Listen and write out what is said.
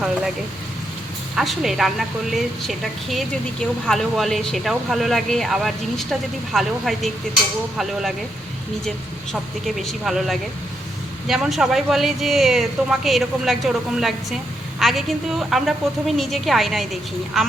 ভালো লাগে। আসলে রান্না করলে সেটা খেয়ে যদি কেউ ভালো বলে সেটাও ভালো লাগে, আবার জিনিসটা যদি ভালো হয় দেখতে তবুও ভালো লাগে, নিজের সবথেকে বেশি ভালো লাগে। যেমন সবাই বলে যে তোমাকে এরকম লাগছে ওরকম লাগছে, আগে কিন্তু আমরা প্রথমে নিজেকে আয়নায় দেখি।